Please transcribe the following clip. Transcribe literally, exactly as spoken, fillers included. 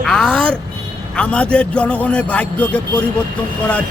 আর আমাদের জনগণের ভাগ্যকে পরিবর্তন করার।